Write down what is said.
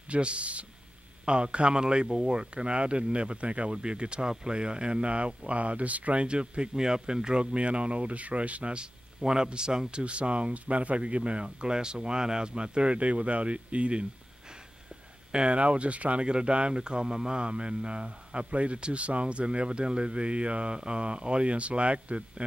Just common labor work, and I didn't ever think I would be a guitar player. And this stranger picked me up and drugged me in on Otis Rush, and I went up and sung two songs. Matter of fact, they gave me a glass of wine. That was my third day without eating. And I was just trying to get a dime to call my mom, and I played the two songs, and evidently the audience liked it.